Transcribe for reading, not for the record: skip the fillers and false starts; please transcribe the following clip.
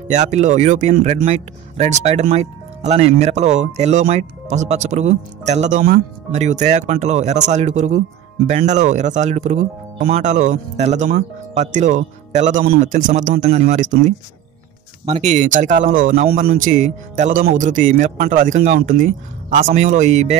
యాపిల్లో European red mite, red spider mite, అలానే మిరపలో yellow might, పసుపచ్చ పురుగు, తెల్లదోమ మరియు తేయాకు పంటలో ఎర్రసాలిడు పురుగు, బెండలో ఎర్రసాలిడు పురుగు, టొమాటాలో తెల్లదోమ, పత్తిలో తెల్లదోమను అత్యంత సమర్థవంతంగా నివారిస్తుంది. మనకి చలికాలంలో నవంబర్ నుంచి తెల్లదోమ ఉధృతి మిరప పంటలో అధికంగా ఉంటుంది. ఆ సమయంలో ఈ.